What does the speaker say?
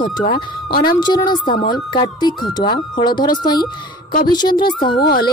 Khatua, Anamcharan Samal, Kartik Khatua, Haladhar Swain, Kabichandra Sahu.